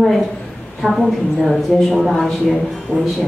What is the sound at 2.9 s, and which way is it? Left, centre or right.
Speech, left.